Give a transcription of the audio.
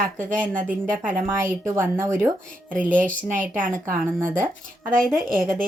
ആക്കുക എന്നതിന്റെ ഫലമായിട്ട് വന്ന ഒരു റിലേഷനായിട്ടാണ് കാണുന്നത്. അതായത് ഏകദേശം.